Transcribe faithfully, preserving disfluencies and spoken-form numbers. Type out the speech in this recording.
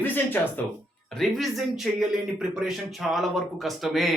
Revision చేస్తావు. Revision చేయలేని preparation చాలా వరకు కష్టమే.